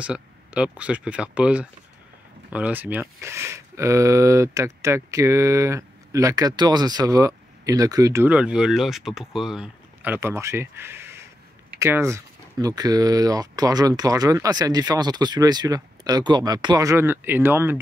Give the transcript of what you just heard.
Ça. Hop, comme ça je peux faire pause. Voilà, c'est bien. Tac, tac. La 14, ça va. Il n'y en a que deux, l'alvéole là. Je sais pas pourquoi elle a pas marché. 15. Donc, alors, poire jaune, poire jaune. Ah, c'est une différence entre celui-là et celui-là. Ah, d'accord, bah, poire jaune énorme.